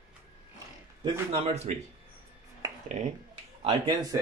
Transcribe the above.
This is number 3. Okay. I can say.